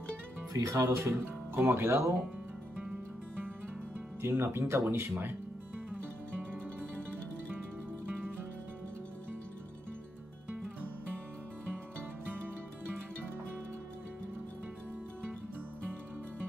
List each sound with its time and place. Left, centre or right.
0.5 s speech: right
4.2 s speech: right